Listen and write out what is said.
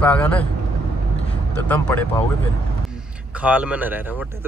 आ गया ना तो तुम पड़े पाओगे फिर। खाल में न रह रहा मोटे।